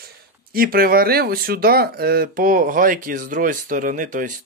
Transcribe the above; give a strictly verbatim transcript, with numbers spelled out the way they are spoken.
І приварив сюди е, по гайці з другої сторони, то есть.